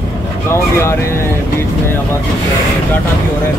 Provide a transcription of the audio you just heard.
गाँव भी आ रहे हैं बीच में, आबादी भी आ रही है, टाटा भी हो रहा है।